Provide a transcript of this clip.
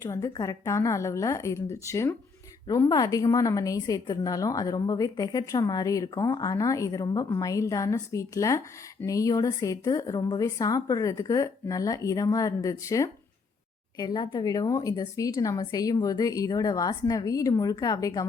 வந்து கரெக்டான அளவில் இருந்துச்சு. ரொம்ப அதிகமாக நம்ம நெய் சேர்த்துருந்தாலும் அது ரொம்பவே திகட்டுற மாதிரி இருக்கும். ஆனால் இது ரொம்ப மைல்டான ஸ்வீட்டில் நெய்யோடு சேர்த்து ரொம்பவே சாப்பிட்றதுக்கு நல்லா இதமாக இருந்துச்சு. எல்லாத்த விடவும் இந்த ஸ்வீட்டு நம்ம செய்யும்போது இதோட வாசனை வீடு முழுக்க அப்படியே.